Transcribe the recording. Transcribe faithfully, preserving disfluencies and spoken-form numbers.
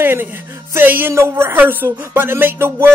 Planet. Failure, no rehearsal. About to make the world.